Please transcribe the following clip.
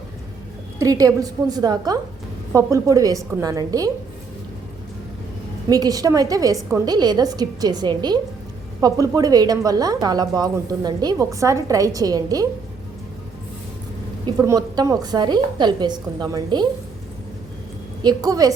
3 table spoons దాకా పప్పుల పొడి వేసుకున్నానండి. మీకు ఇష్టమైతే వేసుకోండి, లేదా స్కిప్ చేసేయండి. పప్పుల పొడి వేయడం వల్ల చాలా బాగుంటుందండి. ఒకసారి ట్రై చేయండి. ఇప్పుడు మొత్తం ఒకసారి కలిపేసుకుందామండి. ఎక్కువ.